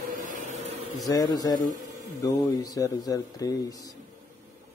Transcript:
002, 003.